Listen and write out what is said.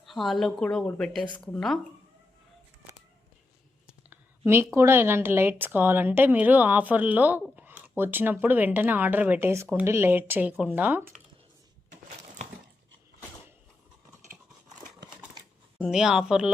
హాల్లో కూడా ఒకటి పెట్టేసుకున్నా. మీకు కూడా ఇలాంటి లైట్స్ కావాలంటే మీరు ఆఫర్లో వచ్చినప్పుడు వెంటనే ఆర్డర్ పెట్టేసుకోండి, లేట్ చేయకుండా. ఉంది ఆఫర్లో.